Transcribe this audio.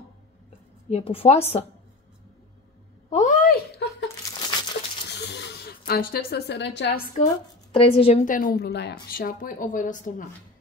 E pufoasă. Oi! Aștept să se răcească 30 de minute, nu umblu la ea și apoi o voi răsturna.